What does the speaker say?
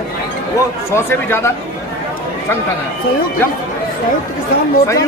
वो 100 से भी ज़्यादा संगठन है। संयुक्त किसान मोर्चा।